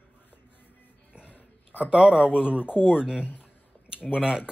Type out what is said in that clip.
I thought I was recording when I,